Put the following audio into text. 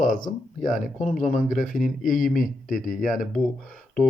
Lazım. Yani konum zaman grafiğinin eğimi dediği, yani bu doğru.